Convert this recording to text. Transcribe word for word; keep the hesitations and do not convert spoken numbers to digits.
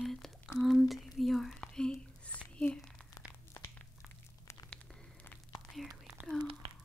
It onto your face here. There we go.